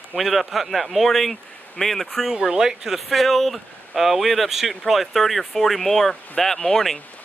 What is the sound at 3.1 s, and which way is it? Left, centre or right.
Speech, centre.